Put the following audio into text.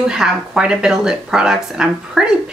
Have quite a bit of lip products and I'm pretty